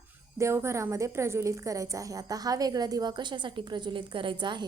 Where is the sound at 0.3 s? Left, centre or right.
Right.